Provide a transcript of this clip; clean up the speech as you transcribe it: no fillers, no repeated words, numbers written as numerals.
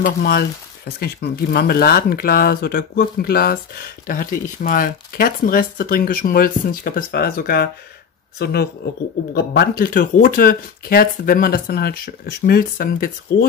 Nochmal, ich weiß gar nicht, wie Marmeladenglas oder Gurkenglas. Da hatte ich mal Kerzenreste drin geschmolzen. Ich glaube, es war sogar so eine ummantelte rote Kerze. Wenn man das dann halt schmilzt, dann wird es rot.